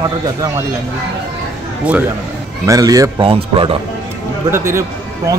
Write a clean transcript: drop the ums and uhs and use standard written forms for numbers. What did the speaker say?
टमाटर कहते हैं हमारी लैंग्वेज में, वो लिया मैंने। मैंने लिया प्रॉन्स पराठा। बेटा तेरे प्रॉन्स।